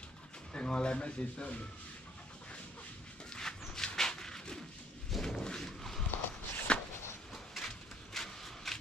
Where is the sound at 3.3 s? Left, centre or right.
Centre.